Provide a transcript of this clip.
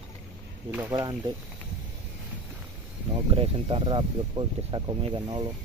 Y los grandes no crecen tan rápido porque esa comida no lo